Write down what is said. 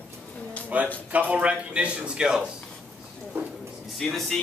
But a couple recognition skills. You see the C.